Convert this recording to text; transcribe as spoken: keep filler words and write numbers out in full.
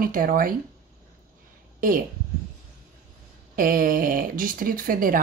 Niterói e é, Distrito Federal.